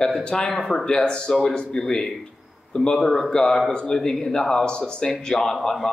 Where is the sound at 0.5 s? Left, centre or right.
Centre.